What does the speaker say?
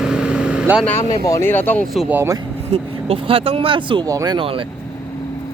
แล้วน้ำในบ่อนี้เราต้องสูบออกไหม ผมว่าต้องมาสูบออกแน่นอนเลย